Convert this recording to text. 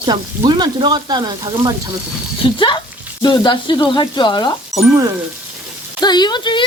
그냥 물만 들어갔다면 다금바리 잡을 수 있어. 진짜? 너 낚시도 할 줄 알아? 건물. 나 이번 주.